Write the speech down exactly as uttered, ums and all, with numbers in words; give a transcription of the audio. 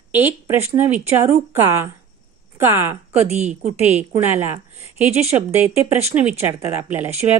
एक प्रश्न विचारू का? का, कधी, कुठे, कुणाला, हे जे शब्द आहेत ते प्रश्न विचारतात आपल्याला. शिवाय.